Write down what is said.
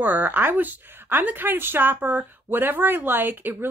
I'm the kind of shopper, whatever I like, it really